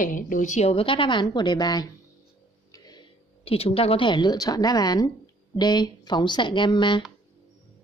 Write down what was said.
Đối chiếu với các đáp án của đề bài thì chúng ta có thể lựa chọn đáp án D, phóng xạ gamma.